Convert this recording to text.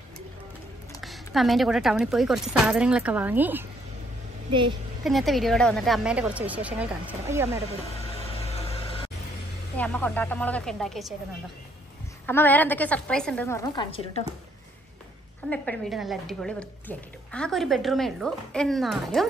അപ്പം അമ്മേന്റെ കൂടെ ടൗണിൽ പോയി കുറച്ച് സാധനങ്ങളൊക്കെ വാങ്ങി. ദേ ഇന്നത്തെ വീഡിയോയുടെ വന്നിട്ട് അമ്മേന്റെ കുറച്ച് വിശേഷങ്ങൾ കാണിച്ചു തരാം. അയ്യോ അമ്മയുടെ കൂടെ അമ്മ കൊണ്ടാട്ടമുളകൊക്കെ ഉണ്ടാക്കി വെച്ചേക്കുന്നുണ്ടോ. അമ്മ വേറെ എന്തൊക്കെയോ സർപ്രൈസ് ഉണ്ടെന്ന് പറഞ്ഞു, കാണിച്ചു തരും കേട്ടോ. അമ്മ എപ്പോഴും വീട് നല്ല അടിപൊളി വൃത്തിയാക്കിയിടും. ആകെ ഒരു ബെഡ്റൂമേ ഉള്ളൂ, എന്നാലും.